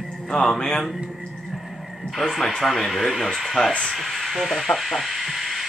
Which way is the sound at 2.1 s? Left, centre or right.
Centre.